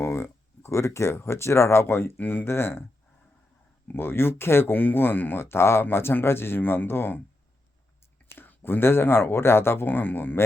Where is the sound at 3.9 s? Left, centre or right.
Left.